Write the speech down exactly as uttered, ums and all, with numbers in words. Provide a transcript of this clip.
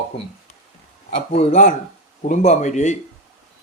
அப்பொழுதுதான் குடும்ப அமைதியை.